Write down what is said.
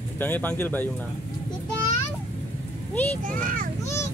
Kidangnya panggil Mbak Yumna. Kidang. Kidang.